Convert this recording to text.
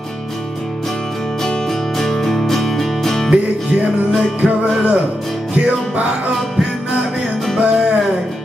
Big Jim Lee covered up, killed by a penknife in the back.